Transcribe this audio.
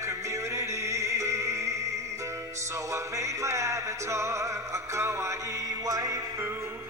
Community. So I made my avatar a kawaii waifu.